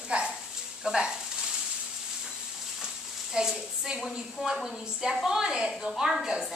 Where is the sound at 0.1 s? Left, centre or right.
Right.